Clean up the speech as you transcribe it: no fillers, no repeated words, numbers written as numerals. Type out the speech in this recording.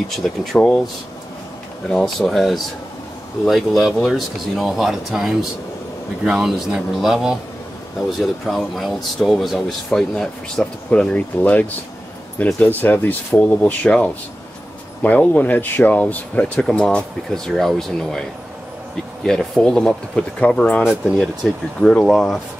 Each of the controls. It also has leg levelers, because you know a lot of times the ground is never level. That was the other problem with my old stove. I was always fighting that for stuff to put underneath the legs. Then it does have these foldable shelves. My old one had shelves, but I took them off because they're always in the way. You had to fold them up to put the cover on it, then you had to take your griddle off.